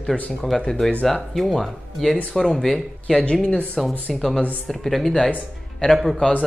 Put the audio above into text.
5-HT2A e 1A. E eles foram ver que a diminuição dos sintomas extrapiramidais era por causa